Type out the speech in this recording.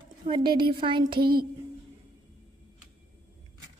What did he find to eat?